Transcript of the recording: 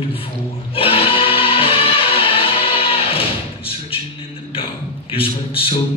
For. Searching in the dark, your sweat so.